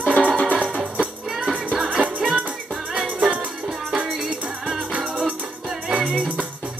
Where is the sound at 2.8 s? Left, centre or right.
Centre.